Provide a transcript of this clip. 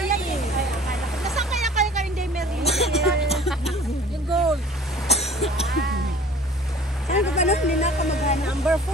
Ay, akala ko. Nasaan kaya kayo Inday Merlin? Yung gold. Saan ko ba no? Hindi na ako maghanap. Number 4.